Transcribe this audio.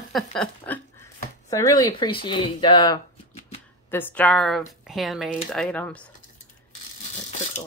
So I really appreciate this jar of handmade items. It took a